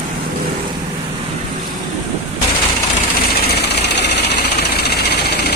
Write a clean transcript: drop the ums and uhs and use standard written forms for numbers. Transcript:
(no speech)